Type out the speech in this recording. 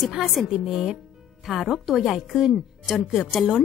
15 เซนติเมตร ทารกตัวใหญ่ขึ้นจนเกือบจะล้น